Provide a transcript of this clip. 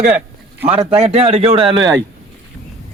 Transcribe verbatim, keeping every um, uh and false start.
মারে তাকে টেহাড়ি কেউড়া লই আই.